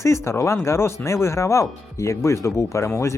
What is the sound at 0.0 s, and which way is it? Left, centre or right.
Speech, left.